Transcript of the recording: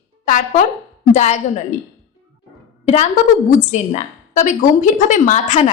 তারপর ডায়াগোনালি। রামবাবু বুঝলেন না, তবে গম্ভীরভাবে মাথা।